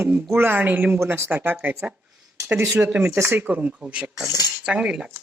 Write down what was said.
गुळ आणि लिंबू नसता टाकायचा तरी सुद्धा तुम्ही तसंही करून खाऊ शकता बरं, चांगली लागते.